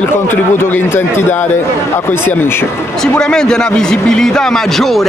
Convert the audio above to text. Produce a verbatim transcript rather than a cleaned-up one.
Il contributo che intenti dare a questi amici? Sicuramente una visibilità maggiore.